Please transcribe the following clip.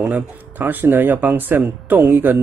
呢，它是呢要帮 Sam 动一个。